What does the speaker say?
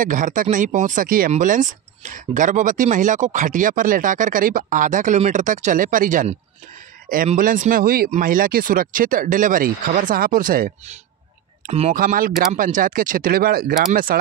घर तक नहीं पहुंच सकी एम्बुलेंस। गर्भवती महिला को खटिया पर लेटाकर करीब आधा किलोमीटर तक चले परिजन। एम्बुलेंस में हुई महिला की सुरक्षित डिलीवरी। खबर शाहपुर से। मोखामाल ग्राम पंचायत के छितड़ीबाड़ ग्राम में सड़क।